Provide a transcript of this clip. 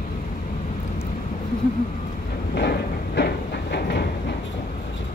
(no speech)